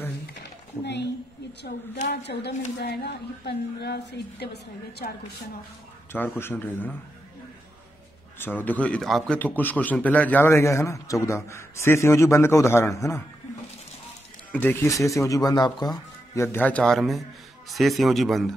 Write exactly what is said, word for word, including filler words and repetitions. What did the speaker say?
नहीं, ये चौदह चौदह मिल जाएगा, ये पंद्रह से इतने बस रह गए, चार क्वेश्चन और। चार क्वेश्चन रहेगा ना। चलो देखो आपके तो कुछ क्वेश्चन पहले ज्यादा रह गया है ना, चौदह। से संयोजी बंध का उदाहरण है ना। देखिए से संयोजी बंध आपका ये अध्याय चार में से संयोजी बंध।